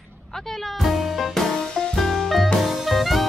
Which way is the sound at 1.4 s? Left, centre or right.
Centre.